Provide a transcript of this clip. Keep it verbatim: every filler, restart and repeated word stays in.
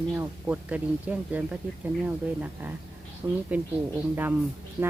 Channel กดกระดิ่งแจ้งเตือนป้าทิพย์ Channel ด้วยนะคะ ตรงนี้เป็นปู่องค์ดำหน้า